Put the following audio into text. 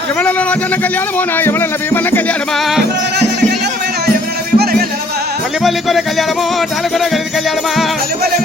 యమల రాజన్న కళ్యాణమో నా యమల భీమన్న కళ్యాణమా, పల్లి పల్లి కొర కళ్యాణమో టాల కొర గది కళ్యాణమా.